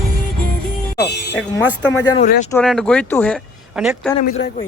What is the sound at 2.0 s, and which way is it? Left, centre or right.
Speech, centre.